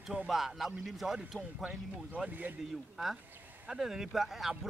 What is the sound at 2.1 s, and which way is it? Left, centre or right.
Speech, right.